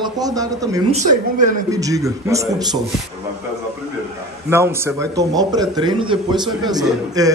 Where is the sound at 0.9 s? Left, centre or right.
Right.